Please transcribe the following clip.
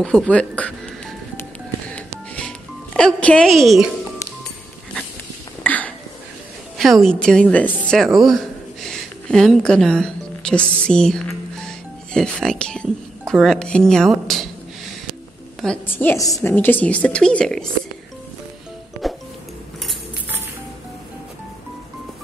Will work. Okay. How are we doing this? So I'm gonna just see if I can grab any out. But yes, let me just use the tweezers.